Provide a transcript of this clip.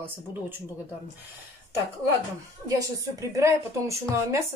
Буду очень благодарна. Так, ладно, я сейчас все прибираю, потом еще на мясо.